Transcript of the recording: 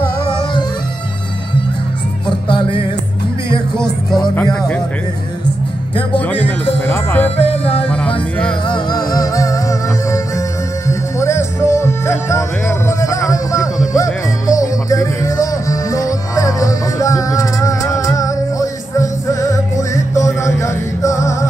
Sus portales viejos coloniales, qué Yo ni me lo esperaba. Para mí es una sorpresa. Y por eso el poder sacar un poquito de video y compartirles a todo el público en general. Soy purito Nayarita.